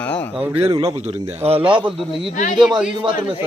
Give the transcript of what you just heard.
ఇప్పుడు ఏనుగు లోపల దూరిందా? లోపల దూరింది. ఇది మాత్రమే సార్.